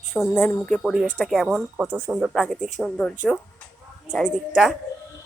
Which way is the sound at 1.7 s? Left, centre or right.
Centre.